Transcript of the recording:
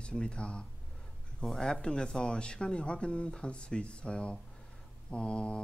있습니다. 그리고 앱 등에서 시간이 확인할 수 있어요.